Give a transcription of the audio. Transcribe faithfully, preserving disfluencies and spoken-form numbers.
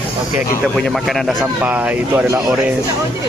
Okey, kita punya makanan dah sampai. Itu adalah orange.